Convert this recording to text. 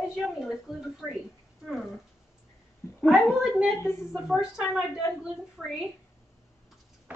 As yummy with gluten-free. I will admit this is the first time I've done gluten-free.